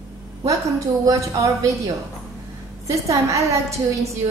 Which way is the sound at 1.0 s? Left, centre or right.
Right.